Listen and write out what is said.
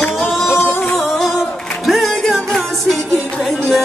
Με για βασική παιδιά.